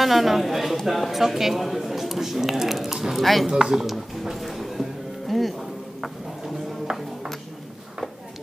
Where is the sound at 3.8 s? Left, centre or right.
Centre.